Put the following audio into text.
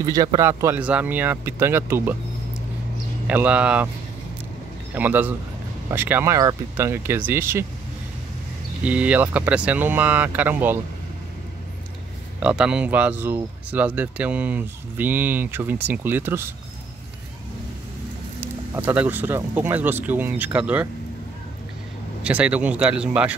Esse vídeo é para atualizar a minha pitanga tuba. Ela é uma das, acho que é a maior pitanga que existe, e ela fica parecendo uma carambola. Ela tá num vaso, esse vaso deve ter uns 20 ou 25 litros. Ela tá da grossura um pouco mais grossa que o indicador. Tinha saído alguns galhos embaixo.